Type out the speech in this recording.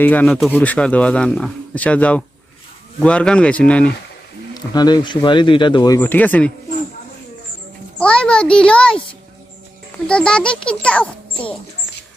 এই গানো তো পুরস্কার দেওয়া যার না। আচ্ছা যাও, গুয়ার গান গাইছইন না নি? আপনারে সুপারি দুইটা দেওয়া অইবো, ঠিক আছে নি? অইবো, দিলইস। তো দাদি কিতা করতে?